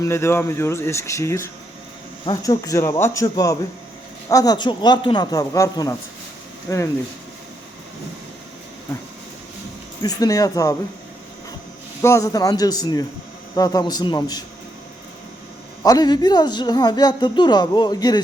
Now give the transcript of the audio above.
Devam ediyoruz Eskişehir. Hah, çok güzel abi. At çöpü abi. At at, çok karton at abi, karton at. Önemli değil. Heh. Üstüne yat abi. Daha zaten anca ısınıyor. Daha tam ısınmamış. Alevi birazcık ha veyahut da dur abi, o gelecek.